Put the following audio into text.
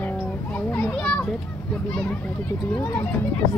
Saya mau update lebih banyak lagi video tentang.